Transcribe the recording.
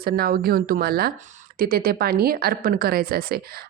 नाव घेऊन तुम्हाला तिथे ते पाणी अर्पण करायचं असे.